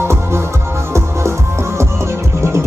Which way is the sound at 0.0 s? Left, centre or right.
Right.